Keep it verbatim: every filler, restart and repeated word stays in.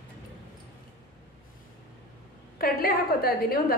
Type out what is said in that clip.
ಕಡಲೆ ಹಾಕೋತಾ ಇದ್ದೀನಿ, ಒಂದು.